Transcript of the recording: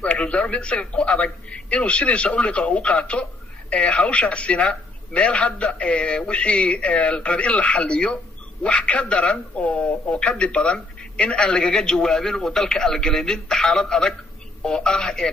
Ra-isul wasaaruhu mid isaga ku adag inuu sidiisa u liqa u qaato hawshaasina meel hadda wixii la rabay in la xaliyo wax ka daran oo ka dhib badan in aan lagaga jawaabin oo dalka aan la gelinin xaalad adag oo ah.